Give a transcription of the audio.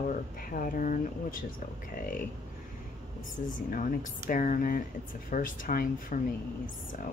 Pattern, which is okay. This is, you know, an experiment. It's the first time for me, so.